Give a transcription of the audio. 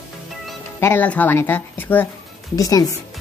Parallel छ भने त यसको डिस्टेन्स।